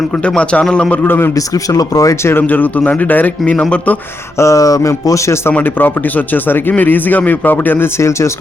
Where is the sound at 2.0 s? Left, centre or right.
Left.